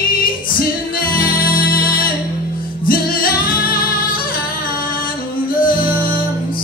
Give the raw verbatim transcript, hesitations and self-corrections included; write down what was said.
Tonight, the light of love.